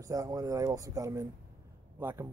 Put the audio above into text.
There's that one, and I also got them in black and